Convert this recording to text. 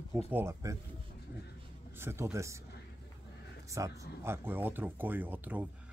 U 4:30 se to desilo. Sad, ako je otrov, koji otrov?